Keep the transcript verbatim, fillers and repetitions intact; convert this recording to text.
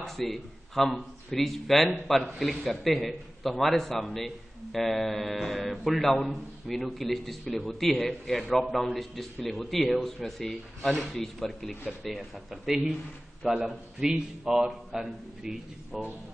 से हम freeze pan पर क्लिक करते हैं तो हमारे सामने pull down menu की लिस्ट डिस्प्ले होती है या drop down list display होती है, उसमें से अनफ्रीज पर क्लिक करते हैं। ऐसा करते ही कॉलम फ्रीज और अनफ्रीज हो।